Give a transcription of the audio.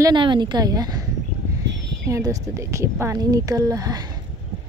लेना है का यार। यहाँ दोस्तों देखिए पानी निकल रहा है।